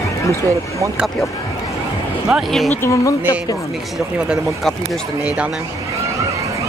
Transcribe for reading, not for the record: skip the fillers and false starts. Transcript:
Moest weer een mondkapje op? Maar hier moeten we mondkapje Nee, nog niks. Ik zie nog niemand met een mondkapje, dus nee dan. Hè.